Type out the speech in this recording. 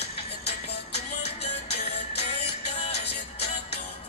Estás pa' comerte toda todita, así estás tú.